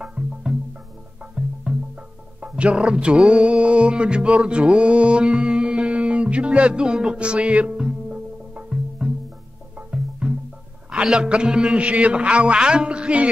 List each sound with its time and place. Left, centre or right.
0.0 s music: centre
10.9 s a man's voice: centre